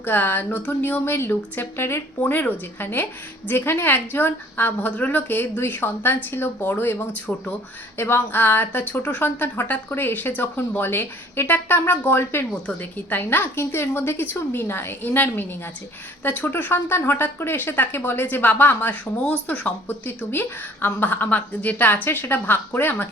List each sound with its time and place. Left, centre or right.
0.0 s speech: left
1.1 s a woman's voice: left
2.2 s speech: left
7.9 s speech: left